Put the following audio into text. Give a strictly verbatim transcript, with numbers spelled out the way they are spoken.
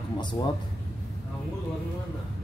أصوات.